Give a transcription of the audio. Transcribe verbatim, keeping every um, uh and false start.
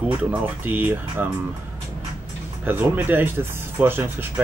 Gut und auch die ähm, Person, mit der ich das Vorstellungsgespräch